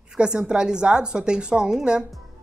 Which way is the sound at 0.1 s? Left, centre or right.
Centre.